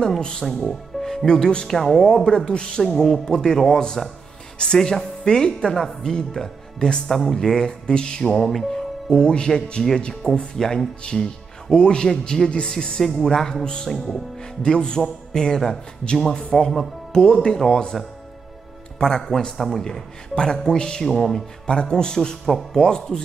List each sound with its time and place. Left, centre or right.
0.2 s speech: centre
1.8 s speech: centre
2.2 s a man's voice: centre
9.1 s a man's voice: left
17.9 s speech: centre
18.9 s a man's voice: centre
19.5 s speech: centre
21.6 s a man's voice: left